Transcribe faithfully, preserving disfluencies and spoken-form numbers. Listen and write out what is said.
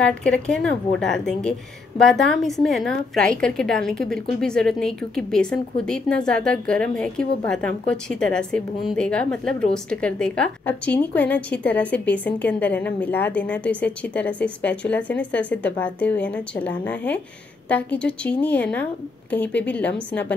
काट के रखे हैं ना वो डाल देंगे। बादाम इसमें है ना फ्राई करके डालने की बिल्कुल भी ज़रूरत नहीं, क्योंकि बेसन खुद ही इतना ज़्यादा गर्म है कि वो बादाम को अच्छी तरह से भून देगा, मतलब रोस्ट कर देगा। अब चीनी को है ना अच्छी तरह से बेसन के अंदर है ना मिला देना है। तो इसे अच्छी तरह से स्पैचुला से ना इस तरह से दबाते हुए है ना चलाना है, ताकि जो चीनी है ना कहीं पे भी लम्स ना बने।